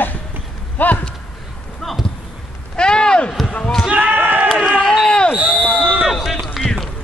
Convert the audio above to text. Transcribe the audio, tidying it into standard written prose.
Ej! Mówię przed chwilą.